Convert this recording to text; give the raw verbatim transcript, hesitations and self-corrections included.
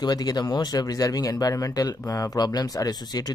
उसके बाद देखिए, the most pressing environmental problems are associated.